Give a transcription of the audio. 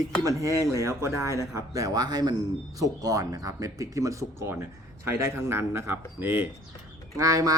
ริกที่มันแห้งแล้วก็ได้นะครับ แต่ว่าให้มันสุกก่อนนะครับ เม็ดพริกที่มันสุกก่อนเนี่ยใช้ได้ทั้งนั้นนะครับ นี่ ง่ายมาก